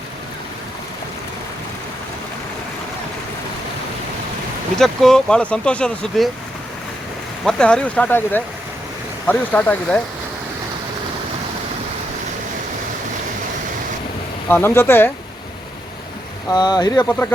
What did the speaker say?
ನಿಜಕ್ಕೂ ಭಾಳ ಸಂತೋಷದ ಸುದ್ದಿ. ಮತ್ತೆ ಹರಿವು ಸ್ಟಾರ್ಟ್ ಆಗಿದೆ, ಹರಿವು ಸ್ಟಾರ್ಟ್ ಆಗಿದೆ. ನಮ್ಮ ಜೊತೆ ಹಿರಿಯ ಪತ್ರಕರ್ತ.